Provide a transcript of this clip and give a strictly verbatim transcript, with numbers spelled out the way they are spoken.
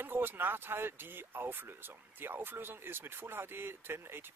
Einen großen Nachteil, die Auflösung. Die Auflösung ist mit Full H D tausendachtzig.